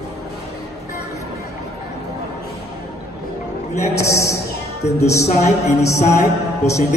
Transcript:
Relax. Turn to side, any side. Posing.